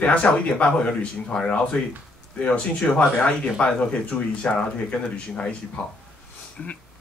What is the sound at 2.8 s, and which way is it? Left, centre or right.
Speech, left.